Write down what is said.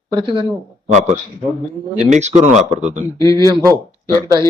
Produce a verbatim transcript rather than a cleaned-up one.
प्रत्येकाने वापर म्हणजे मिक्स करून वापरतो तुम्ही? बीव्हीएम हो, एकदा.